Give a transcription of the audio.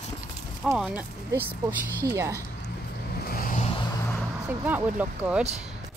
On this bush here. I think that would look good.